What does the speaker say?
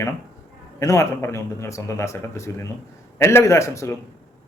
എന്ന് മാത്രം പറഞ്ഞുകൊണ്ട് നിങ്ങളുടെ സ്വന്തം ദാസേട്ടൻ തൃശ്ശൂരിൽ നിന്നും എല്ലാവിധ ആശംസകളും.